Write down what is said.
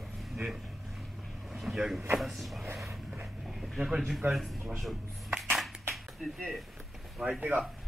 で、引き上げて出します。じゃあこれ10回ずついきましょう。で、相手が。